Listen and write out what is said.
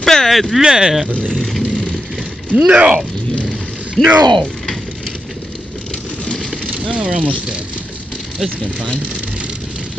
Bad man. Believe me. No! No! Oh, we're almost there. This has been fun.